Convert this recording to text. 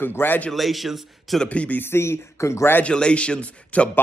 Congratulations to the PBC. Congratulations to